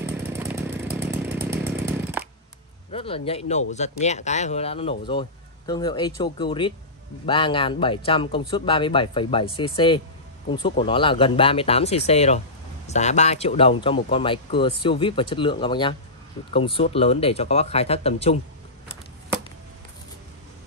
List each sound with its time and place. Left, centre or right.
0.0 s chainsaw: centre
2.9 s speech: centre